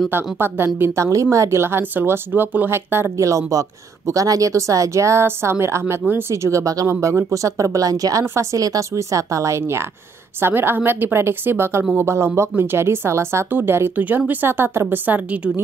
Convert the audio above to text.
Bintang 4 dan bintang 5 di lahan seluas 20 hektar di Lombok. Bukan hanya itu saja, Samir Ahmed Munshi juga bakal membangun pusat perbelanjaan fasilitas wisata lainnya. Samir Ahmed diprediksi bakal mengubah Lombok menjadi salah satu dari tujuan wisata terbesar di dunia.